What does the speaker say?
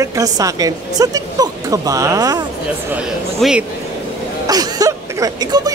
Ka sa akin. Sa TikTok ka ba? Yes po, yes. Wait. Teka lang, ikaw ba?